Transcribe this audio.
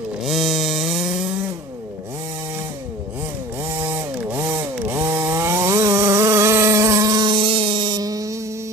(no speech)